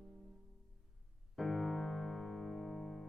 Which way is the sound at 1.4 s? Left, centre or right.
Centre.